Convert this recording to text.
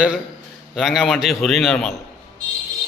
রাঙ্গামাটি হরিণার মাল।